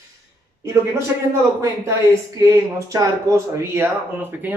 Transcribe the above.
Y lo que no se habían dado cuenta es que en los charcos había unos pequeños